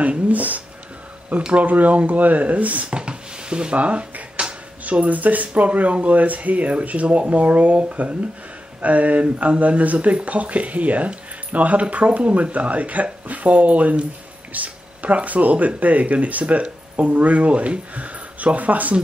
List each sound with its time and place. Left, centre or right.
0.0 s speech: right
2.9 s a sound: right
3.7 s speech: right